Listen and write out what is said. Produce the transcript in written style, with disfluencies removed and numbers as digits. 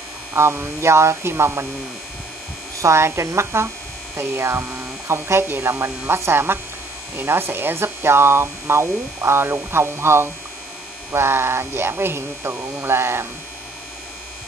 Do khi mà mình xoa trên mắt đó thì không khác gì là mình massage mắt, thì nó sẽ giúp cho máu lưu thông hơn và giảm cái hiện tượng là.